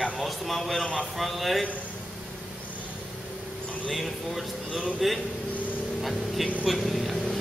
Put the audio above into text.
Got most of my weight on my front leg. I'm leaning forward just a little bit. I can kick quickly. I can